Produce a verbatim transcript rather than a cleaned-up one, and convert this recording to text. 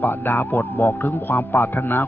ดาบทบอกถึงความปรารถนา